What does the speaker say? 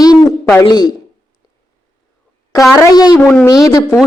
வீண் பழி. கரையை உன் மீது.